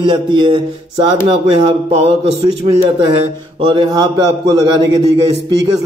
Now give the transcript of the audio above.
जाती है। साथ में आपको यहाँ पे पावर का स्विच मिल जाता है और यहाँ पे आपको लगाने के दिए गए स्पीकर्स।